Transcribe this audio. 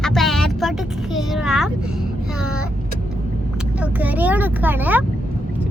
അപ്പൊ എയർപോർട്ടിൽ കയറാം, കയറിയോ നിൽക്കുകയാണ്.